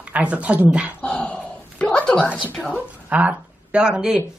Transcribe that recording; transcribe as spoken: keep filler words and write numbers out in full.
안에서 터집니다. 뼈가 떨어야지, 뼈. 아, 뼈가 근데.